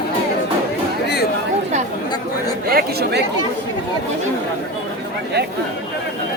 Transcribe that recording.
একই সব একই।